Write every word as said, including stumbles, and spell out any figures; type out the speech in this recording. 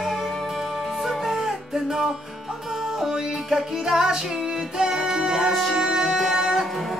すべての思い書き出して。